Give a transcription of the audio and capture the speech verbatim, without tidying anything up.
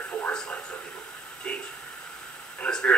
Force, like some people teach. In the spirit.